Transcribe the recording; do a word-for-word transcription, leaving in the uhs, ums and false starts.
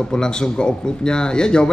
Ataupun langsung ke oknumnya? Ya jawabannya.